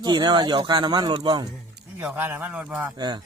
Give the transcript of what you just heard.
กี้นะว่าเดี๋ยวค่าน้ำมันรถบ้อง นี่เกี่ยวกันนะมันรถบ่ เออ